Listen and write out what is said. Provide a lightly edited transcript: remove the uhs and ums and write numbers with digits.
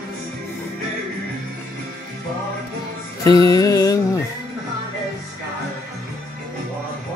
Till.